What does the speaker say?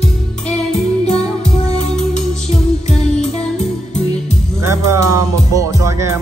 Em đã quen trong cay đắng tuyệt vời. Ghép một bộ cho anh em.